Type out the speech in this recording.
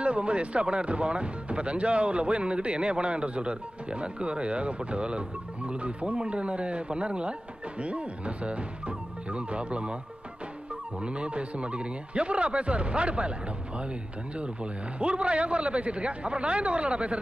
போகும்போது எக்ஸ்ட்ரா பணம் எடுத்துட்டு போவானா? இப்ப தஞ்சாவூர்ல போய் நின்னுக்கிட்டு என்னைய பணம் வேண்டாம் சொல்றாரு. எனக்கு வேற ஏகப்பட்ட வேலை இருக்கு. உங்களுக்கு ஃபோன் பண்ற நேரம் பண்ணாருங்களா? என்ன சார், எதுவும் ப்ராப்ளமா? ஒண்ணுமே பேச மாட்டேங்கிறீங்க. எப்படிடா பேசுவாரு? ஃப்ராடு பயல. அட பாவி, தஞ்சாவூர் போலயா? ஊர் பூரா என் குரல்ல பேசிட்டு இருக்க, அப்புறம் நான் எந்த குரலடா பேசுறது?